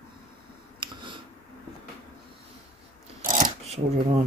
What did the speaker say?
Solder it on.